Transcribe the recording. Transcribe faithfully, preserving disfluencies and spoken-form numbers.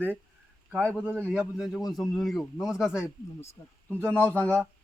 काय बदल झाले हे आपण त्यांच्याकडून समजून घेऊ. नमस्कार साहेब. नमस्कार. तुमचं नाव सांगा.